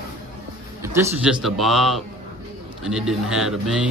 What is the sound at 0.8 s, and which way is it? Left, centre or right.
A man's voice, centre.